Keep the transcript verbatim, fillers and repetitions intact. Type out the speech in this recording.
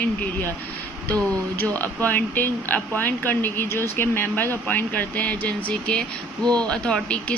Interior. तो जो appointing appoint करने की, जो उसके मेंबर्स अपॉइंट करते हैं एजेंसी के, वो अथॉरिटी किस।